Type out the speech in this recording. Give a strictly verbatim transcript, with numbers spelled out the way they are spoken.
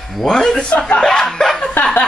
What?